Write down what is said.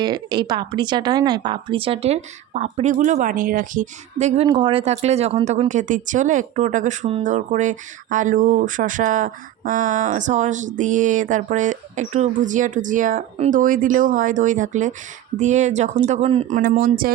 এই পাপড়ি চাট হয় না, এই পাপড়ি চাটের পাপড়িগুলো বানিয়ে রাখি। দেখবেন ঘরে থাকলে যখন তখন খেতে ইচ্ছে হলে একটু ওটাকে সুন্দর করে আলু, শসা, সস দিয়ে, তারপরে একটু ভুজিয়া টুজিয়া, দই দিলেও হয়, দই থাকলে দিয়ে যখন তখন মানে মন চাইলে।